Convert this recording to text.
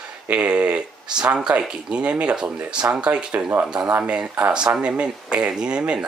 3回忌、2年目が飛んで、3回忌というのは7年、あ、3年目、2年目にな